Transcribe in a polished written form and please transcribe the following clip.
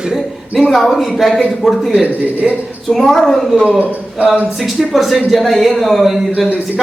ನಿಮ್ಗೆ ಆವಾಗ ಈ ಪ್ಯಾಕೇಜ್ ಕೊಡ್ತೀವಿ ಅಂತೇಳಿ ಸುಮಾರು ಒಂದು 60% ಜನ ಏನು ಇದರಲ್ಲಿ.